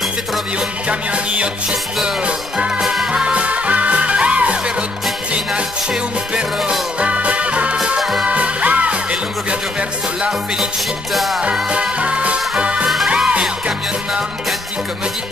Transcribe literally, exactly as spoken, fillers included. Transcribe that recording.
Se trovi un camion io ci sto. Però Titina c'è un però. È lungo viaggio verso la felicità. Il camion manca di comodità.